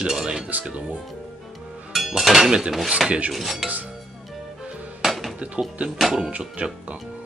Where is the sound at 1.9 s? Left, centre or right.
Centre.